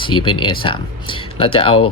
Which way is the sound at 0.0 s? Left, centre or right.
Centre.